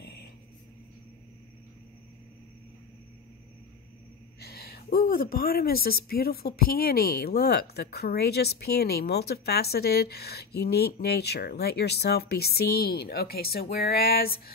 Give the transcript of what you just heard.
Ooh, the bottom is this beautiful peony. Look, the courageous peony, multifaceted, unique nature. Let yourself be seen. Okay, so whereas